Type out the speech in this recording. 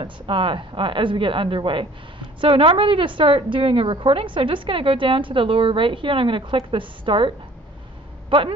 As we get underway. So now I'm ready to start doing a recording. So I'm just going to go down to the lower right here and I'm going to click the start button.